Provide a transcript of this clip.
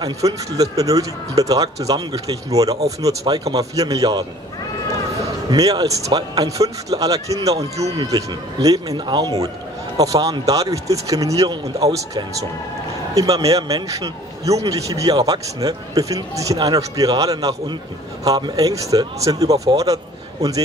Ein Fünftel des benötigten Betrags zusammengestrichen wurde auf nur 2,4 Milliarden. Mehr als ein Fünftel aller Kinder und Jugendlichen leben in Armut, erfahren dadurch Diskriminierung und Ausgrenzung. Immer mehr Menschen, Jugendliche wie Erwachsene, befinden sich in einer Spirale nach unten, haben Ängste, sind überfordert und sehen